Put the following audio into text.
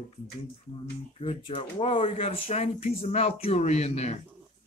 Open big for me. Good job. Whoa, you got a shiny piece of mouth jewelry in there.